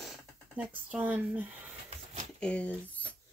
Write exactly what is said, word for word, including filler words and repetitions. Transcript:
Next one is